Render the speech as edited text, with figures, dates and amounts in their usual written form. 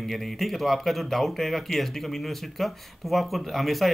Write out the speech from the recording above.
नहीं, ठीक है। तो आपका जो डाउट रहेगा कि acidic amino acid का, तो वो आपको हमेशा।